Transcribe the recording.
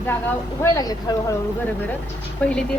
जागा व्हायला लागलेत हळूहळू घरं घरं. पहिली ती.